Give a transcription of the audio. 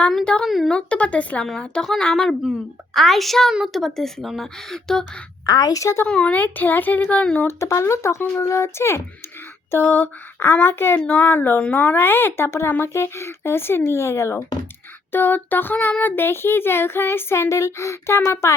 আমি তখন নড়তে পারতেছিলাম না, তখন আমার আয়শাও নড়তে পারতেছিল না। তো আয়শা তখন অনেক ঠেলাঠেলি করে নড়তে পারলো। তখন হলো হচ্ছে তো আমাকে নড়ালো, নড়ায়ে তারপরে আমাকে হচ্ছে নিয়ে গেল। তো তখন আমরা দেখি যে ওখানে স্যান্ডেলটা আমার পায়ে।